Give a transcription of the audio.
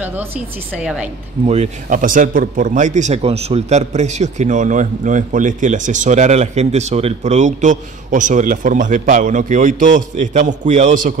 A 12 y 16 a 20. Muy bien. A pasar por Maites a consultar precios, que no es molestia el asesorar a la gente sobre el producto o sobre las formas de pago, ¿no? Que hoy todos estamos cuidadosos.